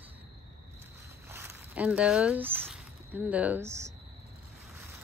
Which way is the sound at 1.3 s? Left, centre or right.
Centre.